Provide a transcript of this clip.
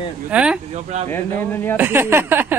हैं? मेरे नींद नहीं आती।